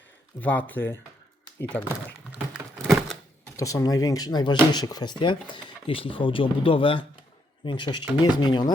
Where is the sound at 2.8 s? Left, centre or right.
Centre.